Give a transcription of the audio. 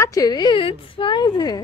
It's fine.